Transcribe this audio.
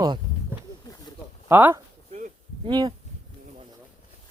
А? Ні.